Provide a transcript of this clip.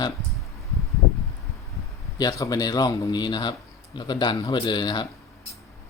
ยัดเข้าไปในร่องตรงนี้นะครับ แล้วก็ดันเข้าไปเลยนะครับ